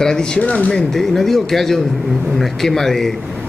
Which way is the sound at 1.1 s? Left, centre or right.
Centre.